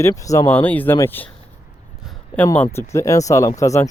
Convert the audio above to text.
Girip zamanı izlemek. En mantıklı, en sağlam kazanç.